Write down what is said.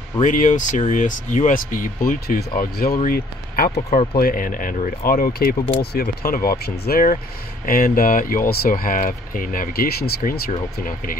Radio, Sirius, USB, Bluetooth, auxiliary, Apple CarPlay, and Android Auto capable. So you have a ton of options there. And you also have a navigation screen, so you're hopefully not going to